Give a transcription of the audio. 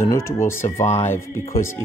Zanuta will survive because